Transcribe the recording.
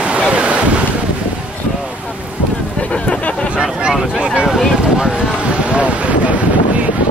Not a promise.